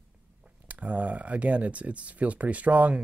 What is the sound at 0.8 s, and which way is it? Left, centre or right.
Speech, right.